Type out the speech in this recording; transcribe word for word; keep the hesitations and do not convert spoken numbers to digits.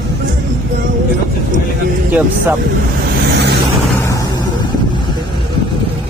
เจิมซับ